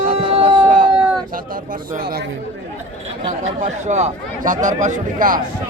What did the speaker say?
7,500, 7,500, 7,500, 7,500 টাকা।